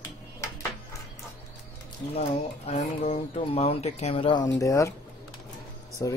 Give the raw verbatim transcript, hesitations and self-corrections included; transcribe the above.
Now I am going to mount a camera on there. Sorry.